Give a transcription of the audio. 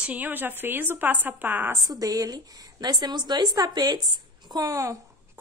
Eu já fiz o passo a passo dele. Nós temos dois tapetes com